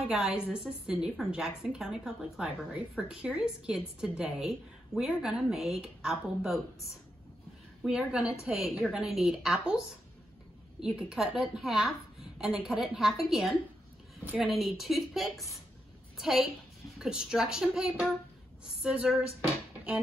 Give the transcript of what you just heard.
Hi guys, this is Cindy from Jackson County Public Library. For Curious Kids today, we are gonna make apple boats. You're gonna need apples. You could cut it in half and then cut it in half again. You're gonna need toothpicks, tape, construction paper, scissors, and